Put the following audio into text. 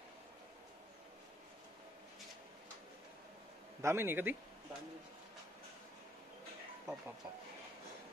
दामिनी कधी? पाप पाप.